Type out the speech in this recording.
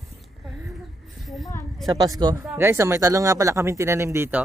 Sa Pasko. Guys, may talong nga pala kami tinanim dito.